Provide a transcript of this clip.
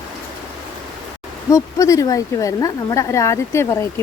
30 രൂപയ്ക്ക് വരുന്ന നമ്മുടെ ഒരു ആദ്യത്തെ വെറൈറ്റി.